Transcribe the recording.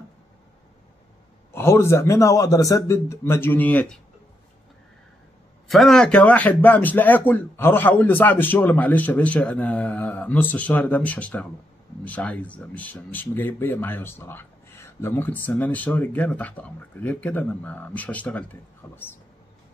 هرزق منها وأقدر اسدد مديونياتي. فأنا كواحد بقى مش لاقي اكل، هروح أقول لصاحب الشغل معلش يا باشا أنا نص الشهر ده مش هشتغله، مش عايز، مش مجايب بيا معايا الصراحة، لو ممكن تستناني الشهر الجاي أنا تحت أمرك، غير كده أنا مش هشتغل تاني خلاص.